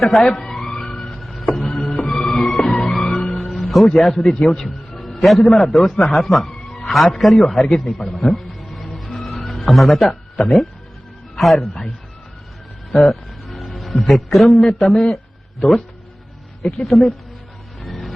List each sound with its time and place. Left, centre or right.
0.1 s a sound: centre
1.2 s music: centre
3.5 s a man's voice: centre
8.0 s music: centre
11.3 s a man's voice: centre
12.9 s speech: centre
16.8 s a man's voice: centre
17.7 s music: centre